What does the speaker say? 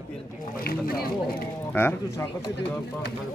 Ha?